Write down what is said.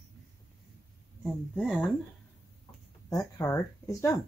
And then that card is done.